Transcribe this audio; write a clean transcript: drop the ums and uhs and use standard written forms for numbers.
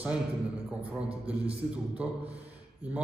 Sentinel nei confronti dell'istituto, in modo